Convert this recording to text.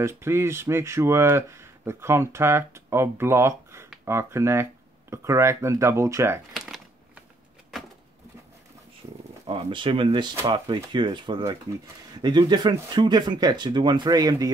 Please make sure the contact of block are correct and double check. So I'm assuming this part right here is for like they do two different kits. They do one for AMD,